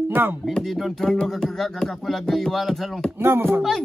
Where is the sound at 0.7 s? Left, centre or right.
Centre.